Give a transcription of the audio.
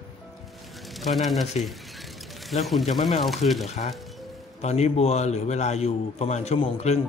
ก็นั่นน่ะสิ แล้วคุณจะไม่มาเอาคืนเหรอคะ ตอนนี้บัวเหลือเวลาอยู่ประมาณชั่วโมงครึ่ง